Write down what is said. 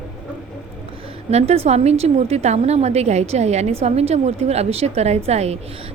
नंतर स्वामींची मूर्ती तामणामध्ये घ्यायची आहे आणि स्वामींच्या मूर्तीवर अभिषेक करायचा आहे.